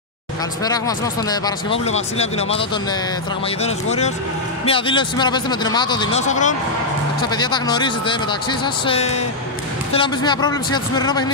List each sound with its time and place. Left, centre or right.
0.7 s speech: centre
3.6 s speech: centre